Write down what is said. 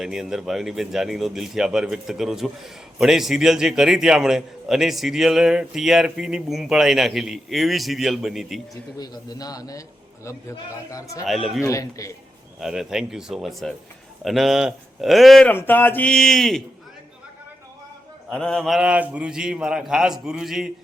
એની અંદર ભાવિનીબેન જાનીનો દિલથી આભાર વ્યક્ત કરું છું. પણ એ સિરિયલ જે કરી હતી આમણે અને સિરિયલ ટીઆરપીની બૂમ પડાઈ નાખેલી એવી સિરિયલ બની હતી. જીતુભાઈ એક અદના અને અલભ્ય કલાકાર છે. I love you. Talented. અરે, thank you so much, sir. અને એ રમતાજી અને મારા ગુરુજી, મારા ખાસ ગુરુજી.